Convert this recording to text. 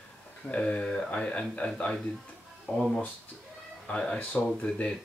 Okay. I did almost, I saw the dead.